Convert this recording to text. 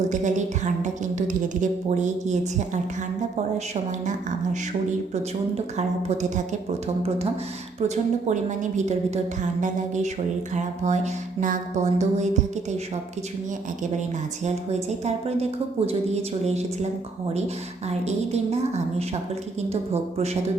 বলতে গেলে ঠান্ডা কিন্তু ধীরে ধীরে পড়েই গিয়েছে। আর ঠান্ডা পড়ার সময় না আমার শরীর প্রচণ্ড খারাপ হতে থাকে। প্রথম প্রথম প্রচণ্ড পরিমাণে ভিতর ভিতর ঠান্ডা লাগে, শরীর খারাপ হয়, নাক বন্ধ হয়ে থাকে, তাই সব কিছু নিয়ে একেবারে নাজেহাল হয়ে যায়। তারপরে দেখো পুজো দিয়ে চলে এসেছিলাম ঘরে। আর এই দিন না আমি সকলকে কিন্তু ভোগ প্রসাদও।